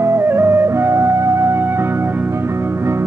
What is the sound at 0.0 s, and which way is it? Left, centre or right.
Music, right.